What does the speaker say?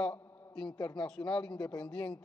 Internacional Independiente.